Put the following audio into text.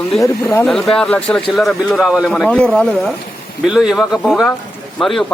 46 లక్షల చిల్లర బిల్లు రావాలి మనకి. రాలేదా? బిల్లు ఇవ్వకపోగా మరియు.